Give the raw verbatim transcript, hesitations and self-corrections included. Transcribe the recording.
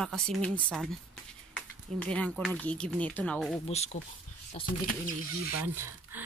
Kasi minsan, yung binan ko nag-iigib nito, nauubos ko. Tapos hindi ko iniigiban.